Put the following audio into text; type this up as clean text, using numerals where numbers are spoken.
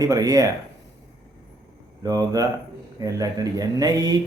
പറയുക ലോക എല്ലാറ്റിനും അടിക്കുക. എന്നെ ഈ.